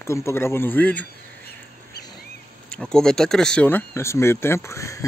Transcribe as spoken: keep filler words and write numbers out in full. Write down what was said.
Que eu não tô gravando vídeo. A couve até cresceu, né? Nesse meio tempo.